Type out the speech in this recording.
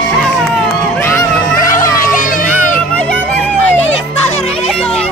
¡Bravo, Mayeli! ¡Mayeli está de regreso!